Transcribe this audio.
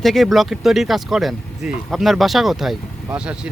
থেকে ব্লকের তৈরির কাজ করেন? জি। আপনার বাসা কোথায়? বাসা।